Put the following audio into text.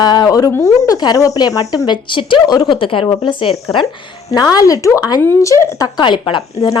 ஒரு 3 கருவேப்பிலையை மட்டும் வச்சுட்டு ஒரு கொத்து கருவேப்பிலை சேர்க்கிறேன். 4 to 5 தக்காளி பழம். இந்த